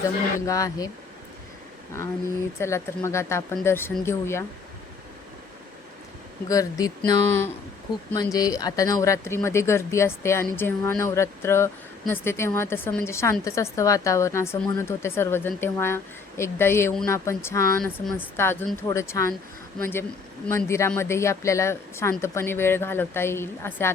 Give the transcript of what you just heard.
मुलगा आहे. आणि चला तर मग आता आपण दर्शन घेऊया. गर्दीतनं खूप म्हणजे आता नवरात्रीमध्ये गर्दी असते आणि जेव्हा नवरात्र नसते तेव्हा तसं म्हणजे शांतच असतं वातावरण असं म्हणत होते सर्वजण. तेव्हा एकदा येऊन आपण छान असं मस्त अजून थोडं छान म्हणजे मंदिरामध्येही आपल्याला शांतपणे वेळ घालवता येईल असे.